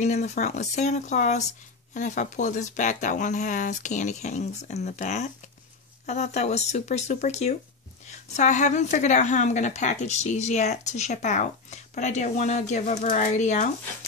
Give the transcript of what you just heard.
In the front with Santa Claus, and if I pull this back, that one has candy canes in the back. I thought that was super, super cute. So I haven't figured out how I'm going to package these yet to ship out, but I did want to give a variety out.